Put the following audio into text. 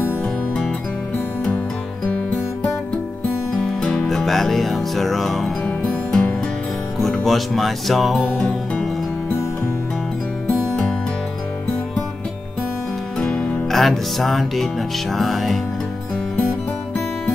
The valley of sorrow, good was my soul, and the sun did not shine.